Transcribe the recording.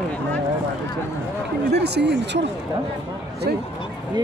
इधर ही सही है, छोड़ो सही।